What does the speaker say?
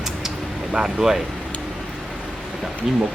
ในบ้านด้วย แล้วก็มีหมก